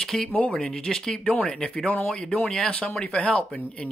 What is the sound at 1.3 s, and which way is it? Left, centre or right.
Speech, left.